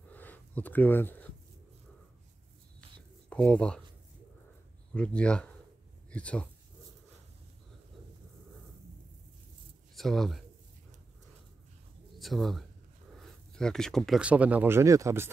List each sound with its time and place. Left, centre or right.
0.1 s a sound: centre
3.3 s speech: centre
4.9 s speech: centre
9.9 s speech: centre
12.2 s speech: centre